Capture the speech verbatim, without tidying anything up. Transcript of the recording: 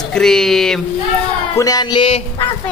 Cream कुणी आणली?